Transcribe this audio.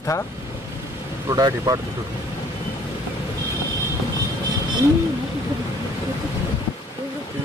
था तो डाटी पाड़तो।